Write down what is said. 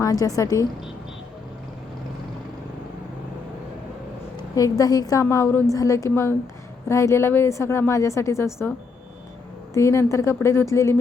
माझ्यासाठी. एकदा ही काम आवरून झालं की मग राहिलेला वेळ सगळा माझ्यासाठीच असतो. ती नंतर कपडे धुतलेली.